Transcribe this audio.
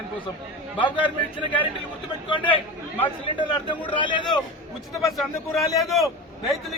కోసం బాబు గారు మీరు ఇచ్చిన గ్యారెంటీలు గుర్తుపెట్టుకోండి. మాకు సిలిండర్లు అర్థం కూడా రాలేదు, ఉచిత బస్సు అందుకు రాలేదు, రైతులు.